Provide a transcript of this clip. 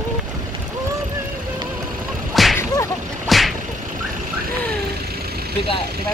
Oh my God! Di ba?